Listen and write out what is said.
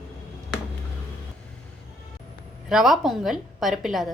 Rava Pongal பருப்பில்லாத.